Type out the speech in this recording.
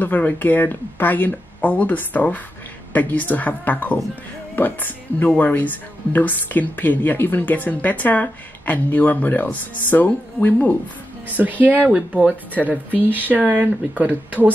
Over again, buying all the stuff that you used to have back home. But no worries, no skin pain. You're even getting better and newer models. So we move. So here we bought television, we got a toaster.